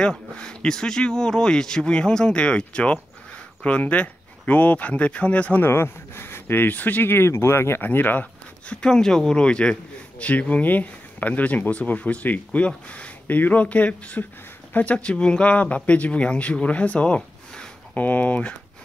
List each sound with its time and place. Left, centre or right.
0.0 s a man's voice: centre
5.6 s speech: left
7.8 s speech: left
8.8 s a man's voice: centre